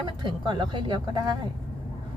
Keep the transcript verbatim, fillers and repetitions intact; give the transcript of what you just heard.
มันถึงก่อนแล้วค่อยเลี้ยวก็ได้